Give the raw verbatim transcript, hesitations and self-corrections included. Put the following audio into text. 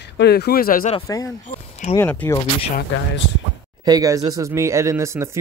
What is, who is that? Is that a fan? I'm getting a P O V shot, guys. Hey guys, this is me editing this in the future.